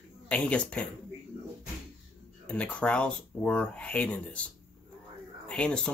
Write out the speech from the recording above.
And he gets pinned. And the crowds were hating this. Hating it so